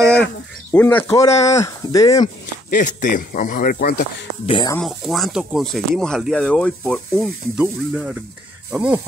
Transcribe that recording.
Una cora de este. Vamos a ver cuánto. Veamos cuánto conseguimos al día de hoy por $1. Vamos.